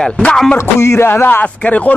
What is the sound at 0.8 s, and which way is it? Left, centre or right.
Speech, left.